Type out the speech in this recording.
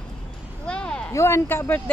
Where? You and Ka birthday.